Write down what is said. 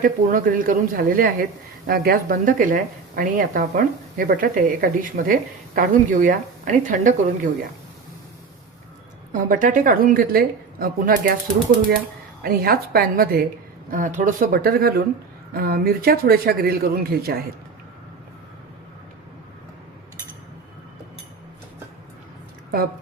ते पूर्ण ग्रिल करून झालेले आहेत. गॅस बंद केला आहे आणि आता आपण हे बटाटे एका डिशमध्ये काढून घेऊया आणि थंड करून घेऊया. बटाटे काढून घेतले. पुन्हा गॅस सुरू करूया आणि ह्याच पॅनमध्ये थोडंसं बटर घालून मिरच्या थोड्याशा ग्रिल करून घ्यायच्या आहेत.